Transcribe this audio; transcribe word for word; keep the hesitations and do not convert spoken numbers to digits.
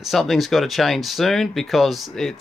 Something's got to change soon because it's